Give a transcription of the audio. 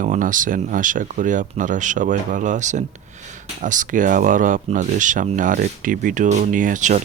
কেমন আছেন? আশা করি আপনারা সবাই ভালো আছেন। আজকে আবারও আপনাদের সামনে আরেকটি ভিডিও নিয়ে চলে।